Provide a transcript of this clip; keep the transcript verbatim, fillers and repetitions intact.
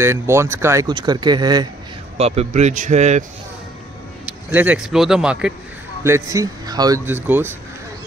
Then बॉन sky कुछ करके है, वहाँ पे ब्रिज है। Let's explore the market, let's see how this goes.